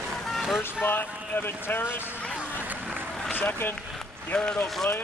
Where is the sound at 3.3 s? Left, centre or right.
Left.